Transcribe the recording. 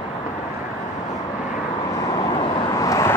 (no speech)